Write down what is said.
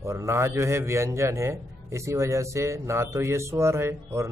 और ना जो है व्यंजन है, इसी वजह से ना तो ये स्वर है और।